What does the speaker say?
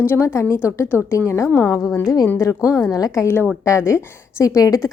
கொஞ்சமாக தண்ணி தொட்டு தொட்டிங்கன்னா மாவு வந்து வெந்திருக்கும், அதனால் கையில் ஒட்டாது. ஸோ இப்போ எடுத்து